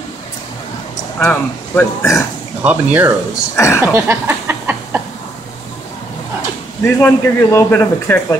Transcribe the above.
But the habaneros. These ones give you a little bit of a kick, like.